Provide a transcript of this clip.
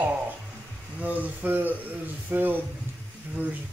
That was a failed. It was a failed version.